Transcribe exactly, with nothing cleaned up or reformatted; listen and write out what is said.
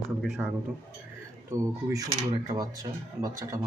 সবাইকে স্বাগত। তো খুবই সুন্দর একটা বাচ্চা, বাচ্চাটা।